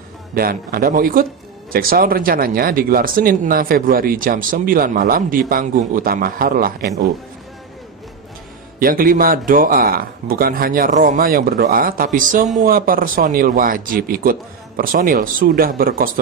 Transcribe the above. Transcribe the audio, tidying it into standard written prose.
Dan Anda mau ikut? Cek sound rencananya digelar Senin 6 Februari jam 9 malam di panggung utama Harlah NU. Yang kelima, doa. Bukan hanya Rhoma yang berdoa, tapi semua personil wajib ikut. Personil sudah berkostum.